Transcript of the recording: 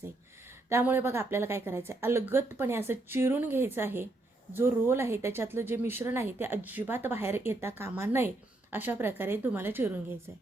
त्यामुळे बघा आपल्याला काय करायचं आहे, अलगदपणे असं चिरून घ्यायचं आहे. जो रोल आहे त्याच्यातलं जे मिश्रण आहे ते अजिबात बाहेर येता कामा नये, अशा प्रकारे तुम्हाला चिरून घ्यायचं आहे.